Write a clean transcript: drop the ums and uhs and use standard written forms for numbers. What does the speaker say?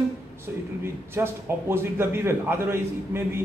So it will be just opposite the bevel, otherwise it may be.